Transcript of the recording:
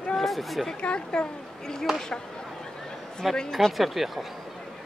Здравствуйте. Как там Ильюша? На концерт уехал.